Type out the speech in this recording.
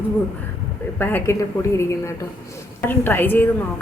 പാക്കിന്റെ പൊടി ഇരിക്കുന്നത് കേട്ടോ. എല്ലാവരും ട്രൈ ചെയ്ത് നോക്കാം.